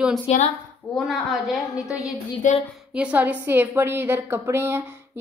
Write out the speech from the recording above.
जो सी है ना वो ना आ जाए, नहीं तो ये जिधर ये सारी सेफ पड़ी है, इधर कपड़े हैं।